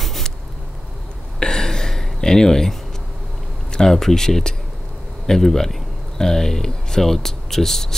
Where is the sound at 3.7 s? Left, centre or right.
Centre.